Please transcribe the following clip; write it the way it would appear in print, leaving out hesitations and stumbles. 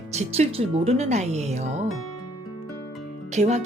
지칠 줄 모르는 아이예요. 개화.